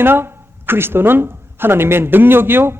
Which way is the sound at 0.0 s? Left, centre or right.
Right.